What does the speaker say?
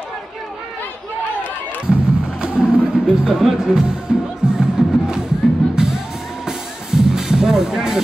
Mr. Hudson. For a gain of